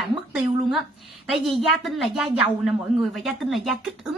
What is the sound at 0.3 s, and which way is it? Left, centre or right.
A woman's voice, centre.